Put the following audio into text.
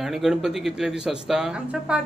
आनी गणपती कितले दीस आसता? आमचो 5.